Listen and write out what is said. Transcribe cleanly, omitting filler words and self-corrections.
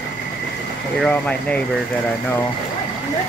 Here are all my neighbors that I know.